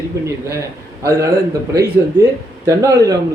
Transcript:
சரி பண்ணிடுறேன். அதனால இந்த ப்ரைஸ் வந்து தெனாலிராமனுக்கு.